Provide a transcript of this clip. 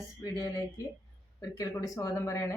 വീഡിയോയിലേക്ക് ഒരിക്കൽ കൂടി സ്വാഗതം പറയണേ.